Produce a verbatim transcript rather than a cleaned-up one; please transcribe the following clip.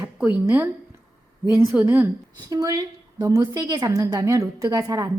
잡고 있는 왼손은 힘을 너무 세게 잡는다면 로드가 잘 안